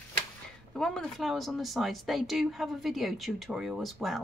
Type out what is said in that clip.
The one with the flowers on the sides, they do have a video tutorial as well.